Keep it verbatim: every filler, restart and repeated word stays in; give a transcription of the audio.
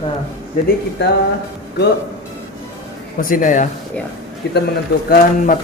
Nah, jadi kita ke mesinnya ya. Ya. Kita menentukan.